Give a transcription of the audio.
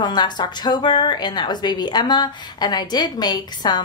Last October, and that was baby Emma, and I did make some